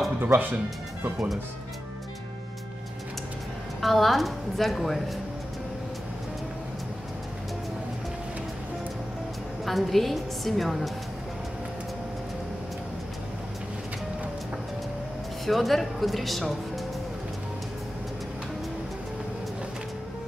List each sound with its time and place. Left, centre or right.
0.2 s speech: right
3.8 s a woman's voice: centre
9.7 s a woman's voice: centre
15.4 s a woman's voice: centre